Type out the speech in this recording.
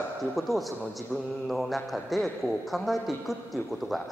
っていうことをその自分の中でこう考えていくっていうことが。